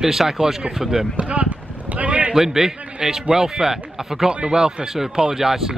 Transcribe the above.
Bit psychological for them. Linby, it's welfare. I forgot the welfare, so I apologise to